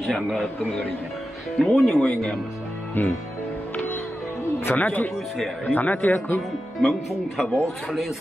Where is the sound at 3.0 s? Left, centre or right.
Left.